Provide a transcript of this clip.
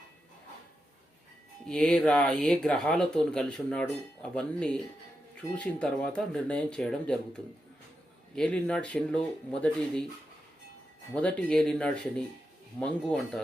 ఏ గ్రహాలతో కలిసి ఉన్నాడు, అవన్నీ చూసిన తర్వాత నిర్ణయం చేయడం జరుగుతుంది. ఏలినాడు శనిలో మొదటి ఏలినాడు శని మంగు అంటారు.